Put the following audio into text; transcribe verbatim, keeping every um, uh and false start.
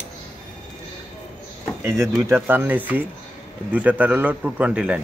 এই যে দুইটা তার নিছি, দুইটা তার হলো two twenty line.